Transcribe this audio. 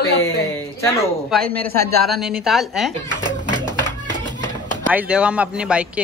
चलो भाई मेरे साथ जा रहा नैनीताल है। भाई देखो हम अपनी बाइक की।